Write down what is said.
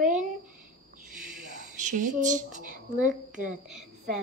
Green sheets look good.